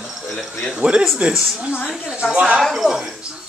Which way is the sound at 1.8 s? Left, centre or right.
Centre.